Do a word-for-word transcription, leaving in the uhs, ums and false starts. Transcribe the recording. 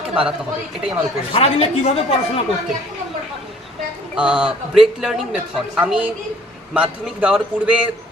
বাড়াতে হবে, এটাই আমার উপদেশ। সারাদিনে কিভাবে পড়াশোনা করতে? Break learning method. আমি মাধ্যমিক দেওয়ার পূর্বে।